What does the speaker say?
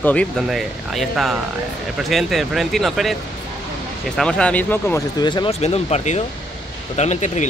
VIP, donde ahí está el presidente Florentino Pérez. Estamos ahora mismo como si estuviésemos viendo un partido totalmente privilegiado.